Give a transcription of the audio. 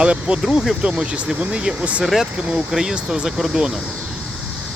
Але по-друге, в тому числі, вони є осередками українства за кордоном.